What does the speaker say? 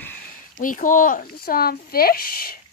We caught some fish.